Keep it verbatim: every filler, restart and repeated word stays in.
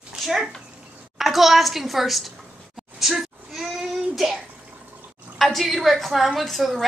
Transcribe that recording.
Sure. I call asking first. Truth. Mm, dare. I dare you to wear a clown wig through the